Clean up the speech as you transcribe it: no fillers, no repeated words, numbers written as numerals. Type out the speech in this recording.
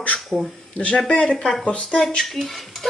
Żeberka, kosteczki.